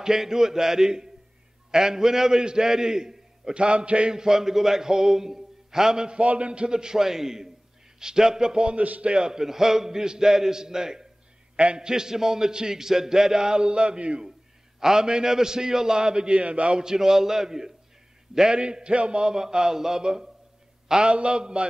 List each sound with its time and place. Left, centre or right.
0.0 s a man's voice: centre; by 4.1 s right
4.1 s a man's voice: centre
6.2 s a man's voice: right
8.7 s a man's voice: right
9.0 s a man's voice: right
11.5 s a man's voice: right
14.8 s a man's voice: centre; by 16.8 s right
16.8 s a man's voice: centre
19.3 s a man's voice: centre
20.9 s a man's voice: right